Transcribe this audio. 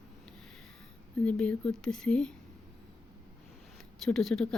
বের করতেছি ছোট ছোট।